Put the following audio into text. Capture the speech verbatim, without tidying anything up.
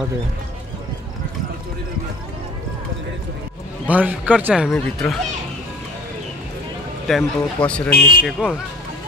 हजुर, भर्खर चाहिँ हामी भित्र टेम्पल पसेर निस्केको।